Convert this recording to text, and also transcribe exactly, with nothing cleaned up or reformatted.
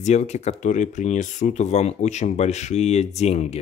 Сделки, которые принесут вам очень большие деньги.